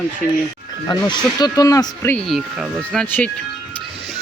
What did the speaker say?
Чи ні? А ну що тут у нас приїхало? Значить,